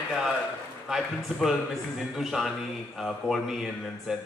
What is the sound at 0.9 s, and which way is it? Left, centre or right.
Speech, centre.